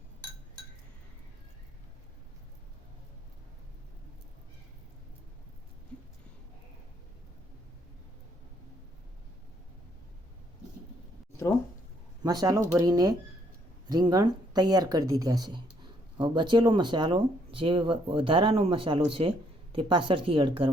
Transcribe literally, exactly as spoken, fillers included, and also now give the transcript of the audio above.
મિત્રો, મસાલો ભરીને રીંગણ તૈયાર કરી દીધા છે. હવે બચેલો મસાલો, જે વધારાનો મસાલો છે, તે પાછળથી એડ કરવા.